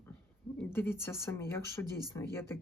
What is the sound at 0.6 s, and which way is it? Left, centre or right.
Speech, centre.